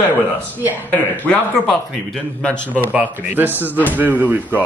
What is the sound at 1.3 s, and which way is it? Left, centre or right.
A man's voice, centre.